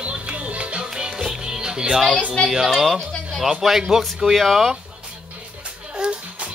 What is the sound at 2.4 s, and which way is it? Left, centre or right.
A woman's voice, centre.